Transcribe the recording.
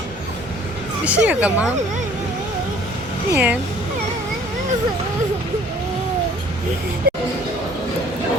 Bir şey yok ama. Niye?